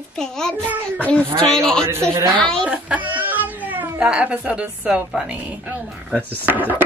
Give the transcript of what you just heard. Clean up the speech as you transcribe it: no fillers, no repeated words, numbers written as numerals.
Pants when he's trying to exercise. That episode is so funny. I know. That's just.